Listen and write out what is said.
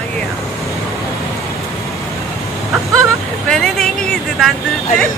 गया। मैंने देख ली थी दूर से।